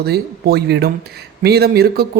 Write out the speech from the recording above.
போய்விடும். மீதம் இருக்கக்கூடிய.